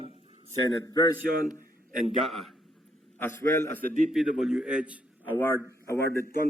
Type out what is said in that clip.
Senate version, and GAA, as well as the DPWH awarded.